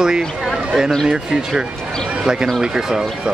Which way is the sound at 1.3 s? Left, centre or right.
Centre.